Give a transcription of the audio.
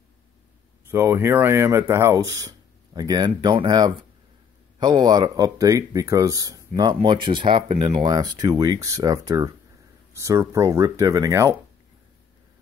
So here I am at the house. Again, don't have hell of a lot of update because not much has happened in the last 2 weeks after ServPro ripped everything out.